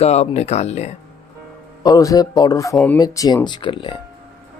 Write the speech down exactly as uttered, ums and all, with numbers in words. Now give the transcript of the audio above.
आप निकाल लें और उसे पाउडर फॉर्म में चेंज कर लें।